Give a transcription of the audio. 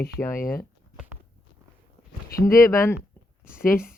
Eşyayı. Şimdi ben ses.